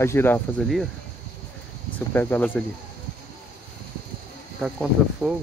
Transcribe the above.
As girafas ali, ó. Se eu pego elas ali. Tá contra fogo.